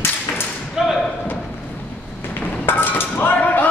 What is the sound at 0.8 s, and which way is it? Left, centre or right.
Thump, centre.